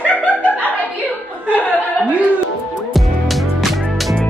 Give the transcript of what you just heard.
Not my view. You.